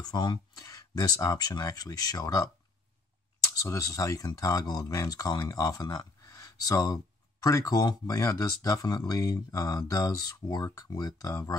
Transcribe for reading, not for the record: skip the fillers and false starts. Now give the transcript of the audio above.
The phone, this option actually showed up. So this is how you can toggle advanced calling off and on. So pretty cool, but yeah, this definitely does work with Verizon.